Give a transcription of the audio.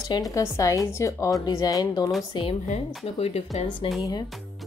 Stand का size और design दोनों सेम है, इसमें कोई डिफरेंस नहीं है।